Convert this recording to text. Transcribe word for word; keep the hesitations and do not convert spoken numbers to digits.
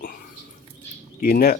กินนะ